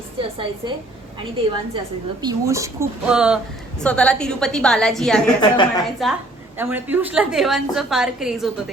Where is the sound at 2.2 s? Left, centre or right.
Centre.